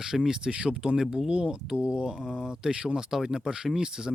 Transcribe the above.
Перше місце, що б то не було, то те, що вона ставить на перше місце,